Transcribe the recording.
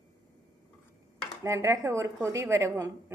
நன்றாக ஒரு கொதி வரவும்.